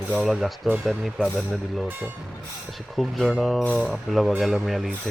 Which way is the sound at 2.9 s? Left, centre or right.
Centre.